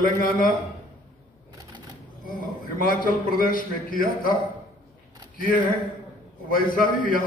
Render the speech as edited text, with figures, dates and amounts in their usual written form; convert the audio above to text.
तेलंगाना, हिमाचल प्रदेश में किया था, किए हैं, वैसा ही।